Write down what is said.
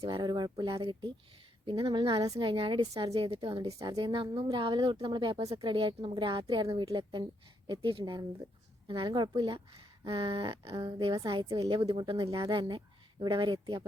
വേറെ ഒരു കുഴപ്പമില്ലാതെ കിട്ടി. പിന്നെ നമ്മൾ 4 ദിവസം കഴിഞ്ഞാണ് ഡിസ്ചാർജ് ചെയ്തിട്ട് വന്നു. ഡിസ്ചാർജ് ചെയ്യുന്ന അന്നും രാവിലെ തൊട്ട് നമ്മൾ പേപ്പേഴ്സൊക്കെ റെഡിയായിട്ട് നമുക്ക് രാത്രിയായിരുന്നു വീട്ടിലെത്തിയിട്ടുണ്ടായിരുന്നത്. എന്നാലും കുഴപ്പമില്ല, ദൈവം സഹായിച്ച് വലിയ ബുദ്ധിമുട്ടൊന്നും ഇല്ലാതെ തന്നെ ഇവിടെ വരെ എത്തി. അപ്പോൾ.